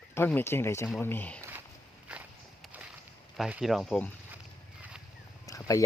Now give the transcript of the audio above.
ผักเม็กจั่งใดจั่งบ่มี ไปพี่น้องผม ไป